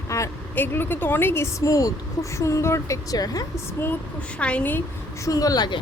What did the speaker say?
আর এগুলো কিন্তু অনেক স্মুথ, খুব সুন্দর টেক্সচার, হ্যাঁ, স্মুথ, খুব শাইনি, সুন্দর লাগে।